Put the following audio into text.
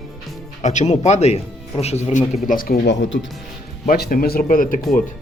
А чому падає? Прошу звернути, будь ласка, увагу. Тут, бачите, ми зробили таку от.